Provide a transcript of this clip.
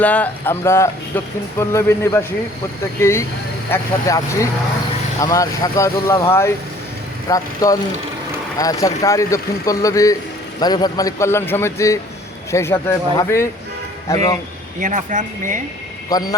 আমরা দক্ষিণ পল্লবী নিবাসী প্রত্যেকেই একসাথে আছি। আমার সাখাওয়াতুল্লাহ ভাই প্রাক্তন সেক্রেটারি দক্ষিণ পল্লবী বাড়ি ফ্ল্যাট মালিক কল্যাণ সমিতি, সেই সাথে ভাবি এবং আপনার মেয়ে কন্যা।